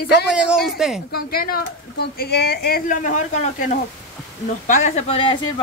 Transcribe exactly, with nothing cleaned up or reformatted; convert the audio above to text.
¿Cómo llegó usted? ¿Con qué no? ¿Con qué es lo mejor con lo que nos, nos paga, se podría decir?